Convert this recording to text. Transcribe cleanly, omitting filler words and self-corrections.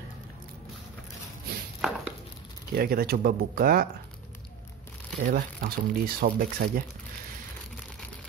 Oke, kita coba buka. Ya lah, langsung disobek saja.